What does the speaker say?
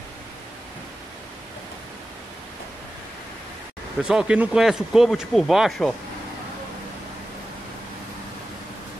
Pessoal, quem não conhece o Cobalt por baixo, ó.